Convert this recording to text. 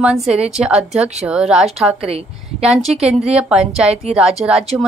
सेनेचे अध्यक्ष राज ठाकरे यांची केंद्रीय पंचायती राज राज्यमंत्री.